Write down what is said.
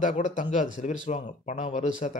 கூட தங்காது. சில பேர் சொல்லுவாங்க, பணம் வரும் சார்.